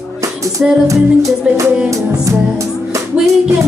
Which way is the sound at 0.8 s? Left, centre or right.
Right.